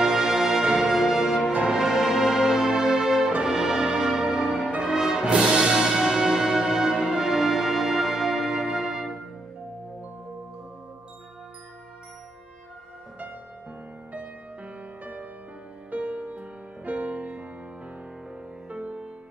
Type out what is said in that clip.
(no speech)